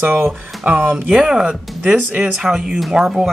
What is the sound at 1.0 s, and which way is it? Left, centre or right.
Speech, centre.